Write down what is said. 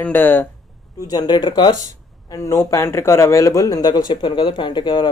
And 2 generator cars and no pantry car available. ఇందాక చెప్పాను కదా, ప్యాంట్రీ కార్.